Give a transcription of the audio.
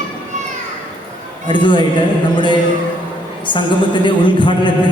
അടുത്തതായിട്ട് നമ്മുടെ സംഗമത്തിന്റെ ഉദ്ഘാടനത്തിന്.